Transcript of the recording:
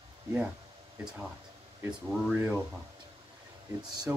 Yeah, it's hot. It's real hot. It's so